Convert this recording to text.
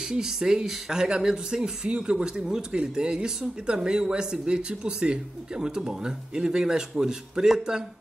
X6, carregamento sem fio, que eu gostei muito que ele tenha isso, e também o USB tipo C, o que é muito bom, né? Ele vem nas cores preta,